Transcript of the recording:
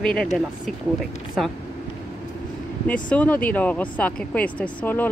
Della sicurezza. Nessuno di loro sa che questo è solo